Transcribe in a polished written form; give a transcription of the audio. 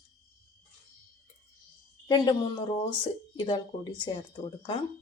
2-3 rose ഇതൾ കൂടി ചേർത്ത് കൊടുക്കാം.